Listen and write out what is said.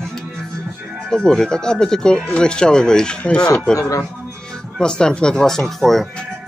Do góry, tak aby tylko zechciały wyjść. No i super. Dobra. Następne dwa są twoje.